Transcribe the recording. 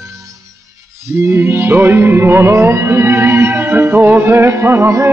Η ζωή ολόκληρη τότε παραμένει.